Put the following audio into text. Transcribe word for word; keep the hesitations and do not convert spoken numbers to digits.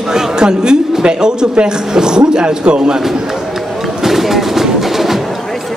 Kan u bij autopech goed uitkomen.